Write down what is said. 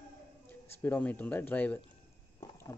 സ്പീഡോമീറ്ററിന്റെ drive.